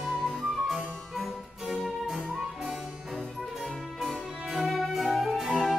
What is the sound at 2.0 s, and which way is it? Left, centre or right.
Music, centre.